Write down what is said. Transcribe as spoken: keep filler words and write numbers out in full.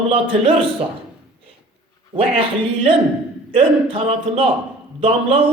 Damlatılırsa ve ehlilin ön tarafına damla.